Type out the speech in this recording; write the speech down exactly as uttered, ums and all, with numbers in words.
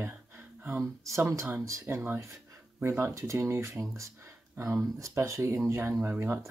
Um, sometimes in life we like to do new things, um, especially in January. We like to